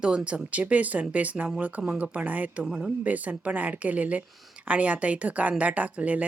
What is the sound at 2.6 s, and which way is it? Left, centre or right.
Speech, centre.